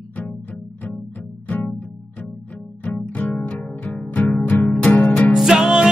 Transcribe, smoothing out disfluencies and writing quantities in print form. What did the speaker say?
Someone